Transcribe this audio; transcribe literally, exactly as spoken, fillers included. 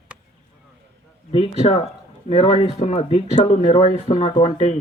దీక్ష నిర్వహిస్తున్న దీక్షలు నిర్వహిస్తున్నటువంటి.